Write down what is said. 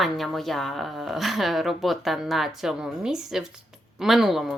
Моя робота на цьому місці, в минулому.